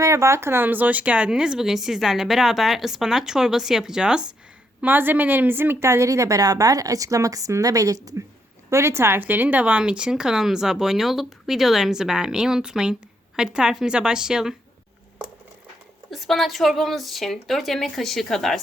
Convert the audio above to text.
Merhaba, kanalımıza hoş geldiniz. Bugün sizlerle beraber ıspanak çorbası yapacağız. Malzemelerimizi miktarlarıyla beraber açıklama kısmında belirttim. Böyle tariflerin devamı için kanalımıza abone olup videolarımızı beğenmeyi unutmayın. Hadi tarifimize başlayalım. Ispanak çorbamız için 4 yemek kaşığı kadar